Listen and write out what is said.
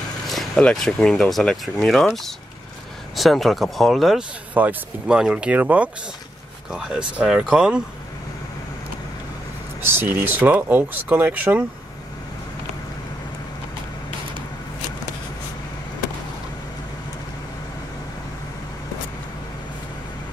Electric windows, electric mirrors, central cup holders, 5-speed manual gearbox. Car has aircon, CD slot, aux connection.